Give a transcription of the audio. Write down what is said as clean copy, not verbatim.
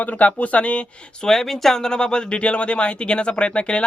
कापूस आणि सोयाबीनच्या अनुदानाबाबत डिटेलमध्ये माहिती घेण्याचा प्रयत्न केलेला.